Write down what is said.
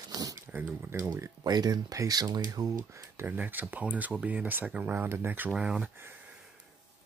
And they're going to be waiting patiently who their next opponents will be in the second round, the next round.